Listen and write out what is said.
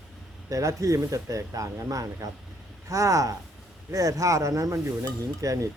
แต่ละที่มันจะแตกต่างกันมากนะครับ ถ้า แร่ธาตุอันนั้นมันอยู่ในหินแกรนิต